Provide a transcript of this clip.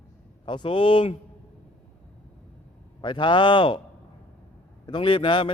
เข่าสูง ไปเท้า ไม่ต้องรีบนะ